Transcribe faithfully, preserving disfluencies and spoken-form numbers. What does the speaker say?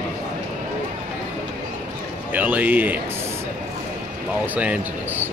L A X, Los Angeles.